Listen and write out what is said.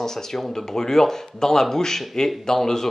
Sensation de brûlure dans la bouche et dans l'œsophage.